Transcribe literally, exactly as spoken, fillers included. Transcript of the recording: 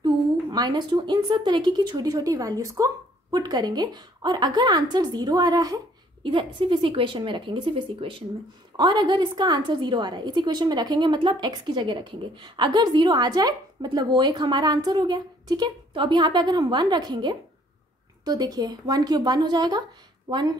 To, minus two, इन सब तरीके की छोटी छोटी वैल्यूज़ को पुट करेंगे और अगर आंसर ज़ीरो आ रहा है, इधर सिर्फ इस इक्वेशन में रखेंगे, सिर्फ इस इक्वेशन में, और अगर इसका आंसर ज़ीरो आ रहा है, इस इक्वेशन में रखेंगे मतलब एक्स की जगह रखेंगे, अगर ज़ीरो आ जाए मतलब वो एक हमारा आंसर हो गया, ठीक है। तो अब यहाँ पे अगर हम वन रखेंगे तो देखिए one cube one हो जाएगा, वन।